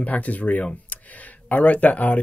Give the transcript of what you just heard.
Impact is real. I wrote that article.